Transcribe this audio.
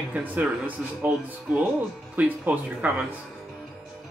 Considering this is old school, please post your comments.